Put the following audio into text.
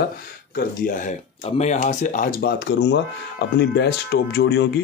कर दिया है। अब मैं यहाँ से आज बात करूंगा अपनी बेस्ट टॉप जोड़ियों की।